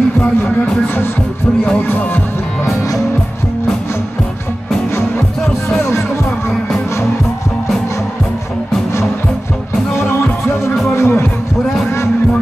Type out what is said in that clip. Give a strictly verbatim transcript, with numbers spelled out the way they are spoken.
Peabody in Memphis, the pretty hotel in Peabody. Hotel Settles, come on, man. You know what I want to tell everybody what, what happened.